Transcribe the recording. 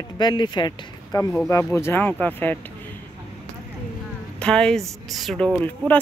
Belly fat कम होगा, भुजाओं का फैट, थाइज सुडोल, पूरा।